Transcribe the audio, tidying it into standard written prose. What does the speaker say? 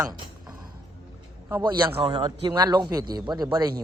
เขาบ่เอียงเขาเอาทีมงานลงผิดดิบ่ได้หิว